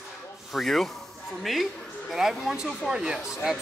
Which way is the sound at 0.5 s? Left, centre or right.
Centre.